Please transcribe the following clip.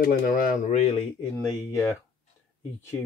Fiddling around really in the EQ.